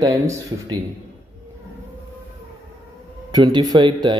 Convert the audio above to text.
Times 15, 25.